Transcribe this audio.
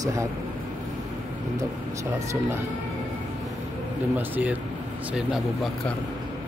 Sehat untuk sholat sunnah di Masjid Sayyidina Abu Bakar.